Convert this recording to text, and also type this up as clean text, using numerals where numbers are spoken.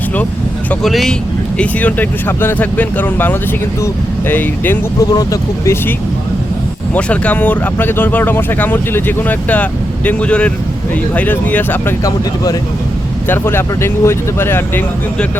আসলো। সকলেই এই সিজনটা একটু সাবধানে থাকবেন, কারণ বাংলাদেশে কিন্তু এই ডেঙ্গু প্রবণতা খুব বেশি। মশার কামড়, আপনাকে 10-12টা মশার কামড় দিলে যে কোনো একটা ডেঙ্গু জ্বরের এই ভাইরাস নিয়ে আপনাকে কামড় দিতে পারে, যার ফলে আপনার ডেঙ্গু হয়ে যেতে পারে। আর ডেঙ্গু কিন্তু একটা